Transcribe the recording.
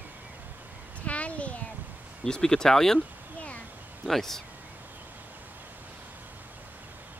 Italian. You speak Italian? Yeah. Nice.